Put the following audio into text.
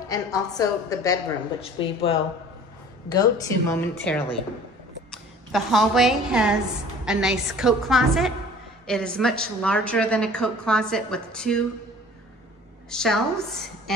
And also the bedroom, which we will go to momentarily. The hallway has a nice coat closet. It is much larger than a coat closet with two shelves.